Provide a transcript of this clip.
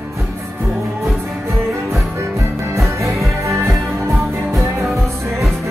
It's cold today. Here I am walking down 6th.